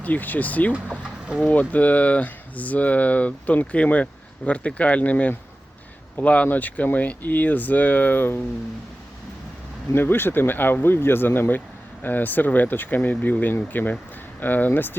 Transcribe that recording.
Тих часів, от, з тонкими вертикальними планочками і з не вишитими, а вив'язаними серветочками біленькими. Настільки